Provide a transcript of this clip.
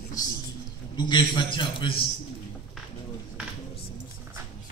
Dunge Fatiha kwezi.